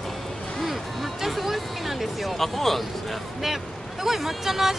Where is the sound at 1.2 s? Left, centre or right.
Centre.